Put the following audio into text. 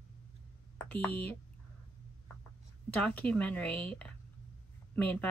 The documentary made by